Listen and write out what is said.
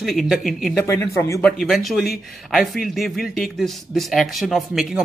Independent from you, but eventually I feel they will take this action of making a